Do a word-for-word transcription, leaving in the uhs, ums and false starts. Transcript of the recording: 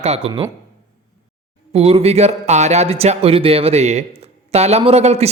കണക്കാക്കുന്നു. പൂർവികർ ആരാധിച്ച ഒരു ദേവതയെ തലമുറകൾക്ക്.